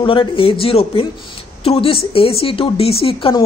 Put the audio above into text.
At A0 pin through this AC to DC converter.